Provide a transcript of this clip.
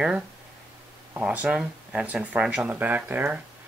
Here. Awesome. And it's in French on the back there.